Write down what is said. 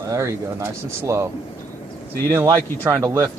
There you go, nice and slow. So you didn't like you trying to lift